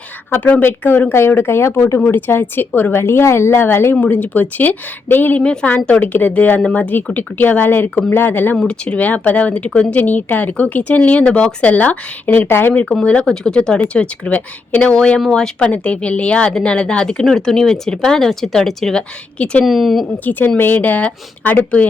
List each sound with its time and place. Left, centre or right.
0.3 s speech: left
3.9 s speech: centre
8.5 s speech: centre; by 12.8 s left
12.8 s speech: centre
20.6 s speech: left